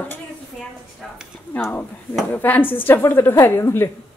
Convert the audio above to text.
Fancy stuff. ആ, okay. നിങ്ങൾക്ക് fancy stuff എടുത്തിട്ട് കാര്യമൊന്നുമില്ല.